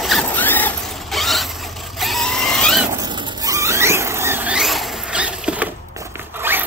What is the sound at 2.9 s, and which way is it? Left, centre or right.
Squeal, centre.